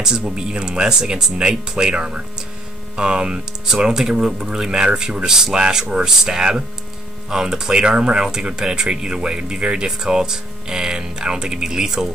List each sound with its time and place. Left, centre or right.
0.4 s speech: right